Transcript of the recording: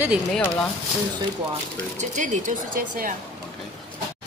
这里没有了，这是水果啊。这里就是这些啊。 OK。